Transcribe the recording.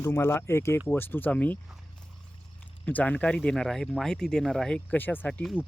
तुम्हाला एक एक वस्तूचा मी जाणकारी देणार आहे, माहिती देणार आहे, कशासाठी.